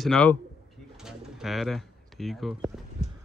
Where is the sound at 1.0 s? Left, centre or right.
Centre.